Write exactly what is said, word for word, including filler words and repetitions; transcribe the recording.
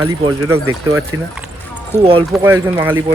বাঙালি পর্যটক দেখতে পাচ্ছি না, খুব অল্প কয়েকজন বাঙালি।